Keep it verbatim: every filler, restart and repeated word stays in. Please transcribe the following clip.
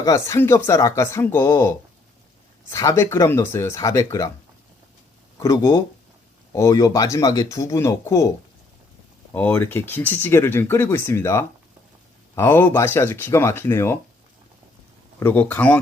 삼겹살 아까 산 거 사백 그램 넣었어요. 사백 그램. 그리고 어, 요 마지막에 두부 넣고 어, 이렇게 김치찌개를 지금 끓이고 있습니다. 아우, 맛이 아주 기가 막히네요. 그리고 강황.